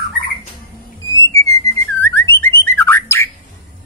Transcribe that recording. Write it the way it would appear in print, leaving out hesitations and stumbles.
(no speech)